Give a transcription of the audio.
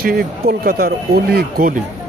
কলকাতার অলি গলি।